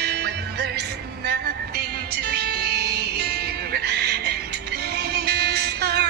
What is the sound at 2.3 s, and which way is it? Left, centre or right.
Music, right.